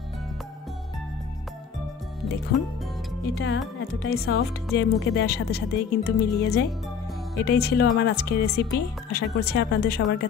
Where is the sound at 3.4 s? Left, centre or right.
Left.